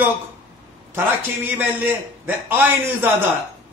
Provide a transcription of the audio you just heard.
Yok. Tarak kemiği belli ve aynı hizada.